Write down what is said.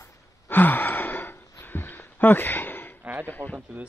Okay. I had to hold on to this.